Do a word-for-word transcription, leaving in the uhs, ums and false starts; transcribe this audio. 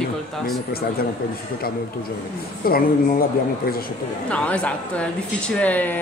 Meno prestante, era un po' in difficoltà, molto giovane, però noi non l'abbiamo presa sotto gamba. No, esatto, è difficile.